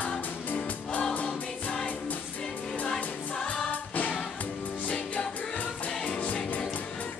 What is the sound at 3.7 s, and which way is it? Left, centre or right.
Music, left.